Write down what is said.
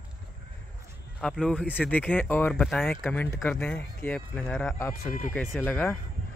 आप लोग इसे देखें और बताएं, कमेंट कर दें कि यह नज़ारा आप सभी को कैसे लगा।